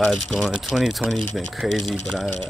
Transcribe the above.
Vibes going. 2020's been crazy, but I